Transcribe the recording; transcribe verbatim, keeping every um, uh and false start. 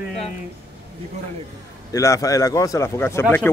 Di, di Corleto. E la, e la cosa, la focaccia, focaccia black.